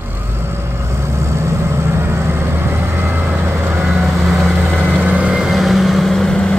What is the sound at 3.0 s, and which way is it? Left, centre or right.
Vehicle, right.